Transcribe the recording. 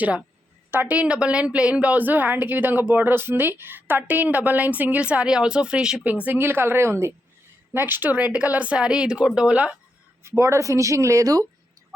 1399 plain blouse, హ్యాండ్కి విధంగా border వస్తుంది. 1399 single saree also free shipping. Single కలరే ఉంది. Next red colour sari. ఇది కూడా డోలా, బోర్డర్ ఫినిషింగ్ లేదు.